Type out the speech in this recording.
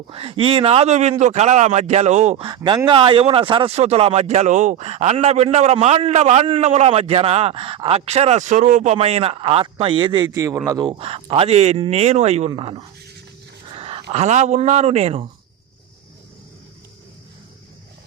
ఈ నాదు బిందు కళల మధ్యలో, గంగా యమున సరస్వతుల మధ్యలో, అండపిండ బ్రహ్మాండ భాండముల మధ్యన అక్షర స్వరూపమైన ఆత్మ ఏదైతే ఉన్నదో అదే నేను అయి ఉన్నాను. అలా ఉన్నాను నేను.